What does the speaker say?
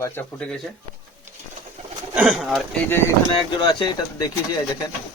বাচ্চা ফুটে গেছে। আর এই যে এখানে এক জোড়া আছে, এটা তো দেখিয়েছি, এই দেখেন।